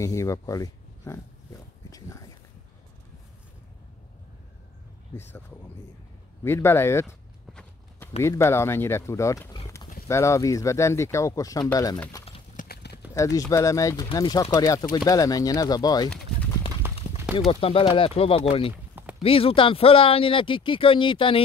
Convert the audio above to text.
Hív a Pali. Hát, jó, mit csináljak? Vissza fogom hívni. Vidd bele őt! Vidd bele, amennyire tudod. Bele a vízbe. Dendike okosan belemegy. Ez is belemegy. Nem is akarjátok, hogy belemenjen, ez a baj. Nyugodtan bele lehet lovagolni. Víz után fölállni nekik, kikönnyíteni.